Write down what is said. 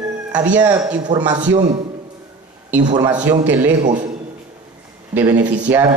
Había información que lejos de beneficiar.